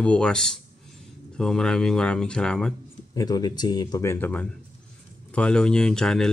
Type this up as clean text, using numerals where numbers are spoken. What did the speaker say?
Bukas. So maraming maraming salamat. Ito ulit si Pabentaman. Follow nyo yung channel.